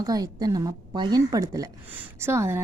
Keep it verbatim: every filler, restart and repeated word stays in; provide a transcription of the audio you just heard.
ஆகாயத்தை நம்ம பயன்படுத்தலை. ஸோ அதனால்.